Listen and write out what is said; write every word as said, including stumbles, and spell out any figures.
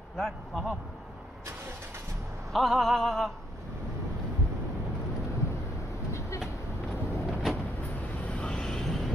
来，往后。好好好好好。